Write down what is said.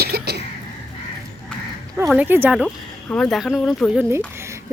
তোমরা অনেকেই জানো, আমার দেখানোর কোনো প্রয়োজন নেই।